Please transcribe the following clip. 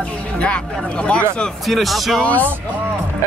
Yeah, a box of Tina's shoes.